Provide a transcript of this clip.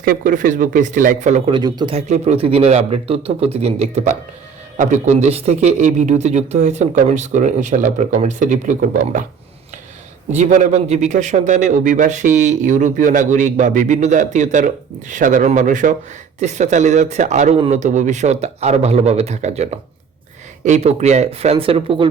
Subscribe করে Facebook পেজটি like follow করে যুক্ত থাকলে প্রতিদিনের আপডেট তথ্য প্রতিদিন দেখতে পান। আপনি কোন দেশ থেকে এই ভিডিওতে যুক্ত হয়েছেন কমেন্টস করুন, ইনশাআল্লাহ আপনার কমেন্টসে রিপ্লাই করবো আমরা। জীবন এবং জীবিকার সন্ধানে অভিবাসী, ইউরোপীয় নাগরিক বা বিভিন্ন জাতীয়তার সাধারণ মানুষও চেষ্টা চালিয়ে যাচ্ছে আরও উন্নত ভবিষ্যৎ, আরও ভালোভাবে থাকার জন্য। এই প্রক্রিয়ায় ফ্রান্সের উপকূল।